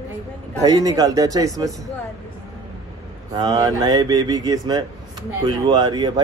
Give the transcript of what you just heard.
दही निकालते। अच्छा इसमें हाँ नए बेबी की इसमें खुशबू आ रही है भाई।